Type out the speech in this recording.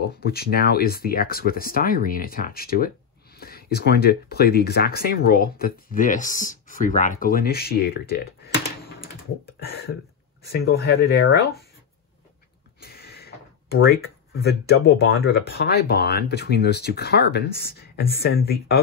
Which now is the X with a styrene attached to it, is going to play the exact same role that this free radical initiator did. Single-headed arrow. Break the double bond or the pi bond between those two carbons and send the